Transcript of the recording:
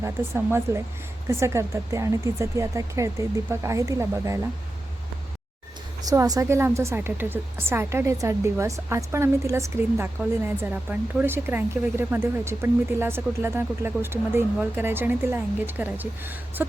आता समजलं आहे कसं करतात ते आणि तिचं ती आता खेळते. दीपक आहे तिला बघायला. सो असा गेला आमचा सॅटर्डेचा दिवस. आज पण आम्ही तिला स्क्रीन दाखवली नाही जरा, पण थोडीशी क्रँकी वगैरेमध्ये व्हायची, पण मी तिला असं कुठल्या ना कुठल्या गोष्टीमध्ये इन्व्हॉल्व करायची आणि तिला एंगेज करायची. सो.